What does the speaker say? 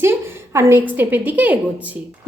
আর next স্টেপের দিকে এগোচ্ছি।